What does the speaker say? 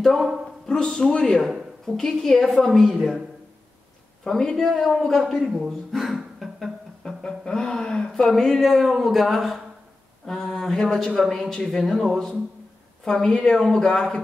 Então, para o Surya, o que que é família? Família é um lugar perigoso. Família é um lugar relativamente venenoso. Família é um lugar que